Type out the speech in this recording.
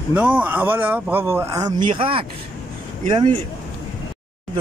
Non, ah, voilà, bravo, un miracle. Il a mis.